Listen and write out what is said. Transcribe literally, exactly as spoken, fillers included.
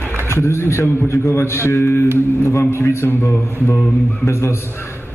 Przede wszystkim chciałbym podziękować Wam kibicom, bo, bo bez Was